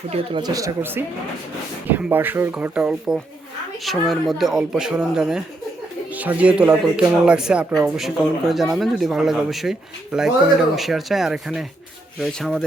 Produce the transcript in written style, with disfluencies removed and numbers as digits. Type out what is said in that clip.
ফুটিয়ে তোলার চেষ্টা করছি। বাসর ঘরটা অল্প সময়ের মধ্যে অল্প সরঞ্জামে সাজিয়ে তোলার পর কেমন লাগছে আপনারা অবশ্যই কমেন্ট করে জানাবেন। যদি ভালো লাগে অবশ্যই লাইক, কমেন্ট এবং শেয়ার চাই। আর এখানে রয়েছে আমাদের।